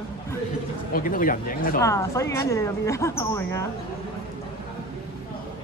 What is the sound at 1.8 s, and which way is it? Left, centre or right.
Speech, centre.